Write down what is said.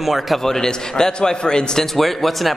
More kavod it is. That's why, for instance, what's an